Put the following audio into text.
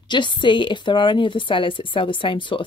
Just see if there are any other sellers that sell the same sort of